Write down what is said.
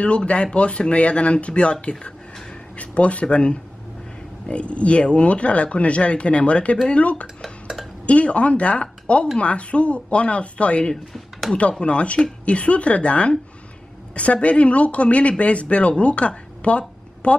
Luk daje posebno jedan antibiotik, poseban je unutra, ali ako ne želite ne morate beli luk. I onda ovu masu, ona stoji u toku noći i sutra dan sa belim lukom ili bez belog luka.